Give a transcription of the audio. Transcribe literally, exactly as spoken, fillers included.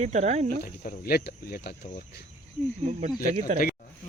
ಈ ಥರ ಇನ್ನು? ತೆಗಿತಾರೆ, ಲೇಟ್ ಲೇಟ್ ಆಗ್ತವೆ ವರ್ಕ್. ಬಟ್ ತೆಗಿತಾರೆ.